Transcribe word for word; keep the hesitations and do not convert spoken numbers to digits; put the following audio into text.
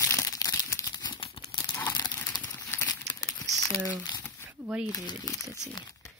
So, what do you do with these? Let's see.